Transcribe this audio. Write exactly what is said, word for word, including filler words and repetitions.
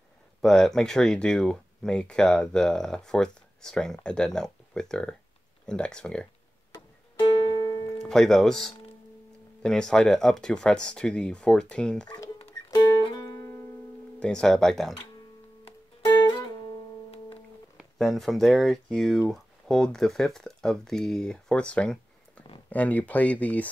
But make sure you do make uh, the fourth string a dead note with your index finger. Play those. Then you slide it up two frets to the fourteenth. Then you slide it back down. Then from there you hold the fifth of the fourth string and you play the